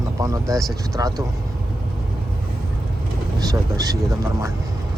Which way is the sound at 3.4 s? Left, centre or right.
Centre.